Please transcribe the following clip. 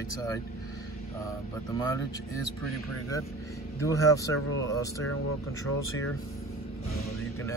Side, but the mileage is pretty good. You do have several steering wheel controls here. You can